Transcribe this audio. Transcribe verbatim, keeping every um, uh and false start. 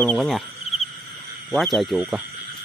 Luôn cả nhà. Quá trời chuột rồi.